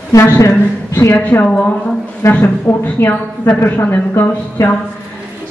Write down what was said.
Naszym przyjaciołom, naszym uczniom, zaproszonym gościom.